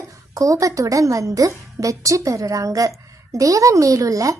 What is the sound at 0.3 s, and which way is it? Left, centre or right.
Speech, right.